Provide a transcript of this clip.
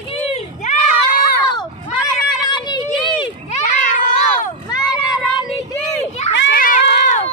जय हो महारानी की जय हो, महारानी की जय हो।